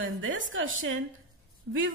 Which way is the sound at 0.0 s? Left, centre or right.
Right.